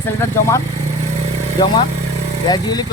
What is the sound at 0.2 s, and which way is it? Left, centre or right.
Speech, centre.